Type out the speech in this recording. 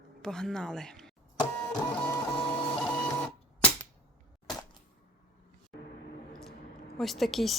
Погнали! Ось такий.